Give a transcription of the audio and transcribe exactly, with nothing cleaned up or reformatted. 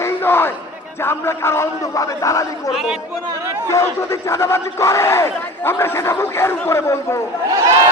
এই নয় যে আমরা কারো অন্ধভাবে দালালি করব। কেউ যদি চাঁদাবাজি করে, আমরা সেটা মুখের উপরে বলবো।